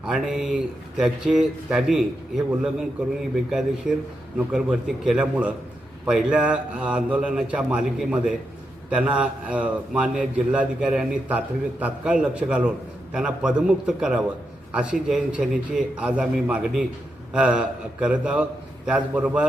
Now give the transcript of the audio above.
आणि त्यांनी हे उल्लंघन करून ही बेकायदेशीर नोकर भरती केल्यामुळं पहिल्या आंदोलनाच्या मालिकेमध्ये त्यांना मान्य जिल्हाधिकाऱ्यांनी तात्काळ लक्ष घालून त्यांना पदमुक्त करावं अशी जैन सेनेची आज आम्ही मागणी करत आहोत. त्याचबरोबर.